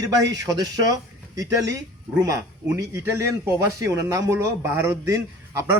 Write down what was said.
নির্বাহী সদস্য ইটালি রুমা। উনি ইটালিয়ান প্রবাসী, ওনার নাম হলো বাহারুদ্দিন। আপনারা।